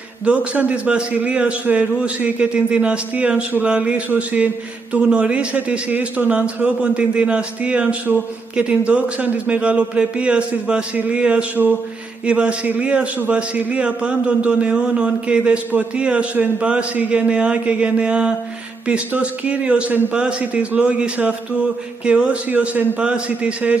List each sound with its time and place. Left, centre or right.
0.2 s a man's voice: right